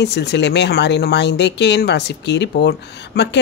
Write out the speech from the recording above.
इस सिलसिले में हमारे नुमाइंदे KN Wasif की रिपोर्ट। मक्के।